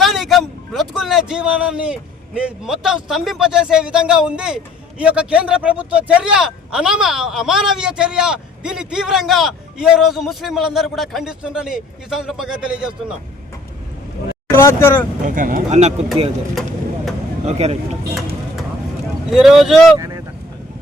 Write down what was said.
ప్రజానీకం బ్రతుకులనే జీవనాన్ని మొత్తం స్తంభింపజేసే విధంగా ఉంది. ఈ యొక్క కేంద్ర ప్రభుత్వ చర్య అమానవీయ చర్య. దీన్ని తీవ్రంగా ఈ రోజు ముస్లింలందరూ కూడా ఖండిస్తున్నారని ఈ సందర్భంగా తెలియజేస్తున్నాం. అన్న కొద్దిగా. Okay, right. ఈరోజు.